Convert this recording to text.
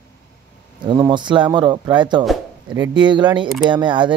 ଦେଖନ୍ତୁ, ମସଲା ଆମର ପ୍ରାୟତଃ ରେଡ଼ି ହେଇଗଲାଣି। ଏବେ ଆମେ।